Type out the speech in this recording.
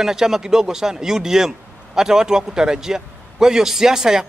Na chama kidogo sana UDM, hata watu hawakutarajia. Kwa hivyo siasa ya